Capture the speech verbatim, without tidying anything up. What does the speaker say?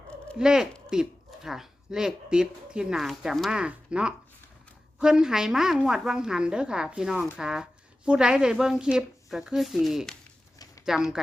เลขติดค่ะ เลขติดที่น่าจะมาเนาะ เพิ่นให้มางวดวังหันเด้อค่ะ พี่น้องค่ะ ผู้ใดได้เบิ่งคลิปก็คือสิ จำกัน